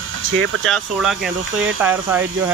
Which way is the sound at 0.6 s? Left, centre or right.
Centre.